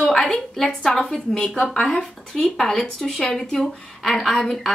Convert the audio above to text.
So I think let's start off with makeup. I have three palettes to share with you, and I have been